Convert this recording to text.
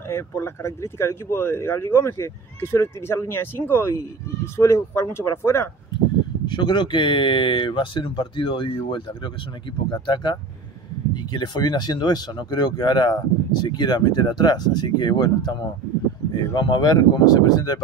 Por las características del equipo de Gabriel Gómez, que suele utilizar línea de 5 y suele jugar mucho para afuera. Yo creo que va a ser un partido de ida y vuelta. Creo que es un equipo que ataca y que le fue bien haciendo eso. No creo que ahora se quiera meter atrás. Así que bueno, vamos a ver cómo se presenta el partido.